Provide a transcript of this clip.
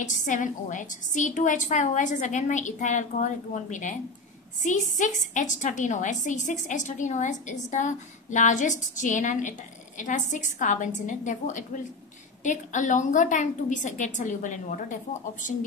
H7OH. C2H5OH is again my ethyl alcohol, it won't be there. C6H13OH. C6H13OH is the largest chain and it has 6 carbons in it. Therefore, it will take a longer time to get soluble in water. Therefore, option D